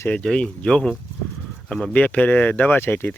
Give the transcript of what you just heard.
છે, જોઈ જોઉં. આમાં બે ફેરે દવા છાંટી.